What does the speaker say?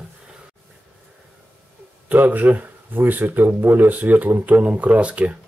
Также высветлил более светлым тоном краски.